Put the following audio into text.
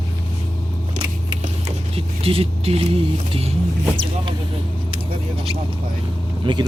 Miki.